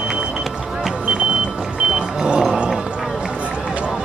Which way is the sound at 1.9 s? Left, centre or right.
Right.